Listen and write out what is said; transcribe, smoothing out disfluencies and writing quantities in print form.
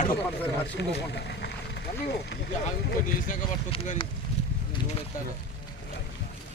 ఇది ఆగుకొని వేసాక పట్టుకోవచ్చు కానీ.